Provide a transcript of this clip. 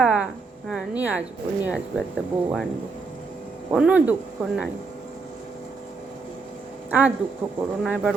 হ্যাঁ, নিয়ে আসবো, নিয়ে আসবো, একটা বউ আনবো, কোনো দুঃখ নাই। আর দুঃখ করো না এবার।